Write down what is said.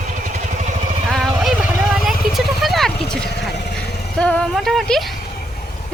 ওই ভালো মানে কিছুটা ভালো আর কিছুটা খারাপ, তো মোটামুটি।